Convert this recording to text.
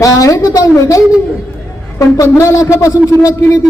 काय आहे का ताळमेळ? काही नाही. पण 15 लाखापासून सुरुवात केली होती.